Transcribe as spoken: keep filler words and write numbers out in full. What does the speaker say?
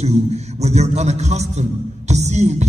To where they're unaccustomed to seeing people.